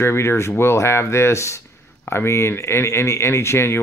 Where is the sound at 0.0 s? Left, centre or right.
Left.